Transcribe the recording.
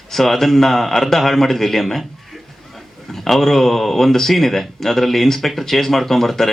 So ಅದನ್ನ ಅರ್ಧ ಹಾಳು ಮಾಡಿದ್ ವಿಲಿಯಮ್ಮೆ. ಅವರು ಒಂದು ಸೀನ್ ಇದೆ, ಅದರಲ್ಲಿ ಇನ್ಸ್ಪೆಕ್ಟರ್ ಚೇಸ್ ಮಾಡ್ಕೊಂಡ್ ಬರ್ತಾರೆ.